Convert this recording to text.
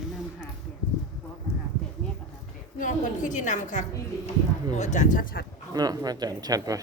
นำ58 ผัวก็58 เมียก็58 เนาะ คนคือที่นำคัก โอ้ อาจารย์ชัดๆ เนาะ อาจารย์ชัดปะ